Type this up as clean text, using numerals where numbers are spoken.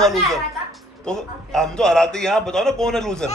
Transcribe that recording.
Loser तो हम तो हराते हैं, आप बताओ ना कौन है लूजर।